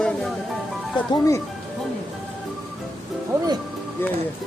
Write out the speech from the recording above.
자, 도미. 도미. 예, 예.